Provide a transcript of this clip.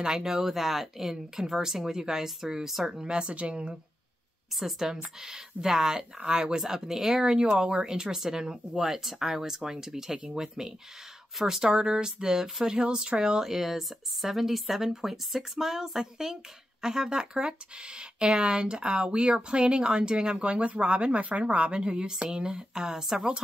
And I know that in conversing with you guys through certain messaging systems that I was up in the air and you all were interested in what I was going to be taking with me. For starters, the Foothills Trail is 77.6 miles, I think I have that correct. And we are planning on doing, I'm going with Robin, my friend Robin, who you've seen several times.